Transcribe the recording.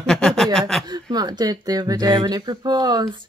Yeah, Matt did the other day when he proposed.